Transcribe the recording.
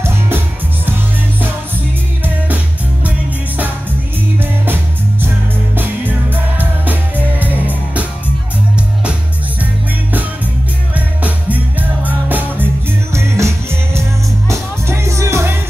Something so deceiving when you stop believing. Turn me around again. Said we couldn't do it. You know I wanna do it again. KZoo.